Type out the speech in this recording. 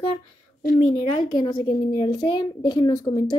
Un mineral que no sé qué mineral sea. Dejen en los comentarios.